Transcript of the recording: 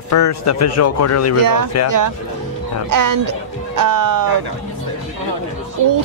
First official quarterly results, yeah? Yeah. And all